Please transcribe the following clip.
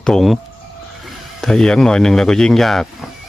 ตรงๆ ถ้าเอียงหน่อยหนึ่งแล้วก็ยิงยาก